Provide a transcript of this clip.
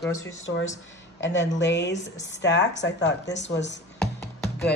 Grocery stores. And then Lay's Stax. I thought this was good.